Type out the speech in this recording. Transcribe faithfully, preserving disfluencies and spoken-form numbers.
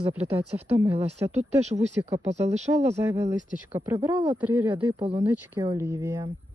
Заплітається, втомилася. Тут теж вусіка позалишала, зайве листячка прибрала, три ряди полунички Олівія.